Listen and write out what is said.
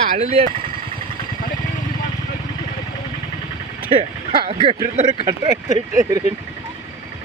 அழுதே அங்கிட்டு இருந்த ஒரு கட்டை எடுத்துக்கிட்டே.